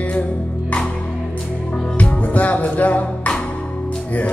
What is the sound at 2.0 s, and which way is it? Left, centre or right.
Music, left.